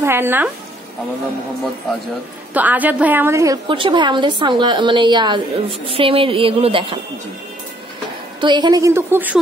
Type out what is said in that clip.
ভাইয়ের নাম? আমার নাম মোহাম্মদ আজাদ। তো আজাদ ভাই আমাদের হেল্প করছে। ভাই আমাদের সানগ্লাস মানে ফ্রেমের ইয়েগুলো দেখান। জি। তো এখানে কিন্তু খুব